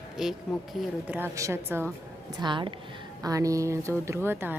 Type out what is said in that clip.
एकमुखी रुद्राक्षाचं झाड आणि जो ध्रुव तारा.